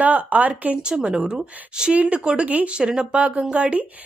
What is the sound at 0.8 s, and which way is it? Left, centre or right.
Speech, right.